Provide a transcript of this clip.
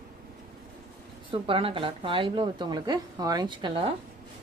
சூப்பரான colour Royal blue with உங்களுக்கு orange colour.